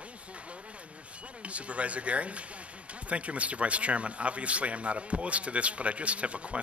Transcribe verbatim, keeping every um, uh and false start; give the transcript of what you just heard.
Supervisor Gehring? Thank you, Mister Vice Chairman. Obviously, I'm not opposed to this, but I just have a question.